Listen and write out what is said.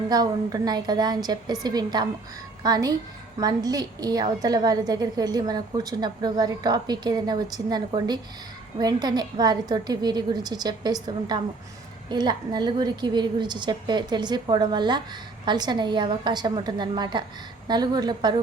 ఉంటున్నాయి కదా అని చెప్పేసి వింటాము. కానీ మళ్ళీ ఈ అవతల వారి దగ్గరికి వెళ్ళి మనం కూర్చున్నప్పుడు వారి టాపిక్ ఏదైనా వచ్చిందనుకోండి, వెంటనే వారితోటి వీరి గురించి చెప్పేస్తూ ఉంటాము. ఇలా నలుగురికి వీరి గురించి తెలిసిపోవడం వల్ల పలచనయ్యే అవకాశం ఉంటుందన్నమాట. నలుగురిలో పరువు.